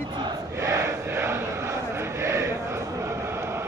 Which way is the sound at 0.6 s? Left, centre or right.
Right.